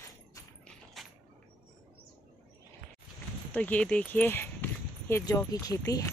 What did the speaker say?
तो ये देखिए, ये जौ की खेती।